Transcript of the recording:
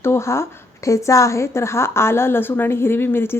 तो हा ठेचा आहे. तर हा आलं, लसूण आणि हिरवी मिरची.